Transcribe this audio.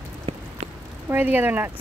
Where are the other nuts?